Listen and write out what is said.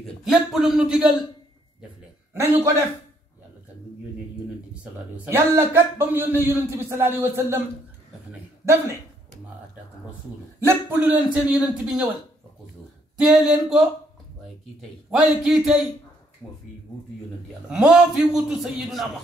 Lépp lu nu digal. Def leen. Nañu ko def. Yàlla kat bi mu yónnee yonent bi sallallahu alayhi wa sallam. Yàlla kat ba mu yónnee yonent bi sallallahu alayhi wa sallam. Daf ne. Daf ne. Wa maa aataakum rasuulu. Lépp lu leen seen yonent bi ñëwal. Fa xuzuuhu. Téye leen ko. Waaye kii tey. Waaye kii tey. Moo fi wuutu yonent Yàlla. Moo fi wutu sayyiduna.